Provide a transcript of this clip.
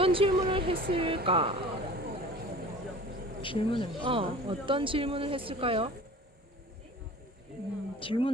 어떤 질문을 했을까? 질문을. 어떤 질문을 했을까요? 질문.